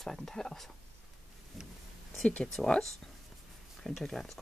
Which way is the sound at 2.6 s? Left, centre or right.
Centre.